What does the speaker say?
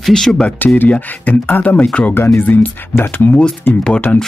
Beneficial bacteria and other microorganisms that most important.